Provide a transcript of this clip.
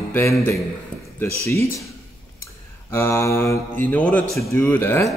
Bending the sheet. In order to do that,